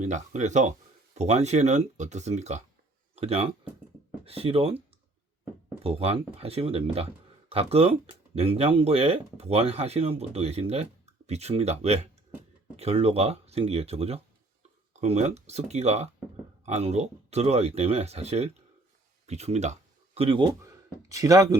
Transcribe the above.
그래서 보관 시에는 어떻습니까? 그냥 실온 보관하시면 됩니다. 가끔 냉장고에 보관하시는 분도 계신데 비춥니다. 왜? 결로가 생기겠죠. 그죠? 그러면 습기가 안으로 들어가기 때문에 사실 비춥니다. 그리고 질화균.